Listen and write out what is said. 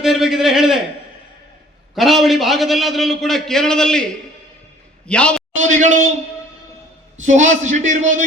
ಇರಬೇಕಿದ್ರೆ ಹೇಳಿದೆ, ಕರಾವಳಿ ಭಾಗದಲ್ಲಿ, ಅದರಲ್ಲೂ ಕೂಡ ಕೇರಳದಲ್ಲಿ ಯಾವ ವಿರೋಧಿಗಳು ಸುಹಾಸ್ ಶೆಟ್ಟಿ ಇರ್ಬೋದು.